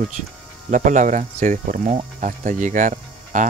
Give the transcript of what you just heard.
La palabra se deformó hasta llegar a.